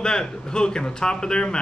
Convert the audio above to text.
That hook in the top of their mouth.